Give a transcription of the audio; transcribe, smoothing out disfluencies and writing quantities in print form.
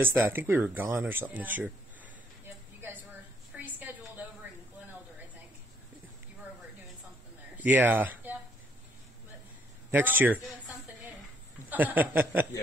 Missed that. I think we were gone or something this year. Yep, you guys were pre-scheduled over in Glen Elder, I think. You were over doing something there. Yeah. Yep. But next year. Doing something new. Yeah.